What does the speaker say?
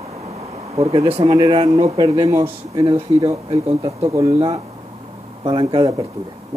Porque de esa manera no perdemos en el giro el contacto con la palanca de apertura.